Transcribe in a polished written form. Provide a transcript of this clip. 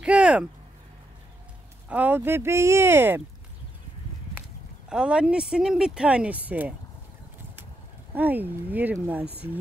Aşkım. Al bebeğim. Al annesinin bir tanesi. Ay yerim ben sizi.